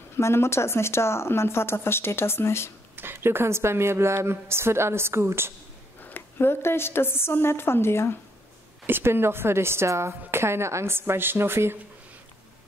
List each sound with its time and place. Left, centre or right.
0.2 s speech: left
3.0 s a woman's voice: right
6.0 s speech: left
8.8 s a woman's voice: right